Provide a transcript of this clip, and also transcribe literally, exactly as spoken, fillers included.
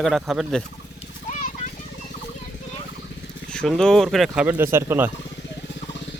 খাবার দে, সুন্দর করে খাবার দে। স্যার কোনায়।